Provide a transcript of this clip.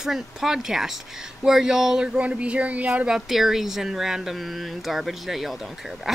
Podcast, where y'all are going to be hearing me out about theories and random garbage that y'all don't care about.